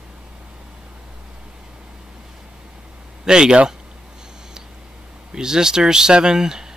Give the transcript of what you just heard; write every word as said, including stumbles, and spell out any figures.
There you go. Resistor seven.